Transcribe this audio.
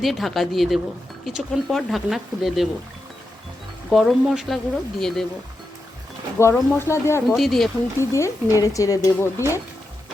দিয়ে ঢাকা দিয়ে দেব। কিছুক্ষণ পর ঢাকনা খুলে দেব। গরম মশলা গুঁড়ো দিয়ে দেব। গরম মশলা দেওয়ার পর খুন্তি দিয়ে নেড়ে চেড়ে দেবো। দিয়ে।